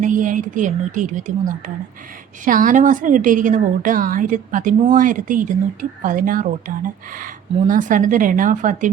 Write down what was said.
15,823 വോട്ടാണ്. ഷാനവാസിന് കിട്ടിയിരിക്കുന്ന വോട്ട് 13,216 വോട്ടാണ്. മൂന്നാം സ്ഥാനത്ത് രണ ഫാത്തിമ.